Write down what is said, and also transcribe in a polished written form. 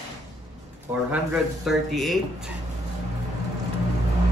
438.